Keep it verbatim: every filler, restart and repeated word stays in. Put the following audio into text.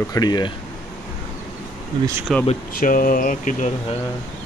खड़ी है। इसका बच्चा किधर है?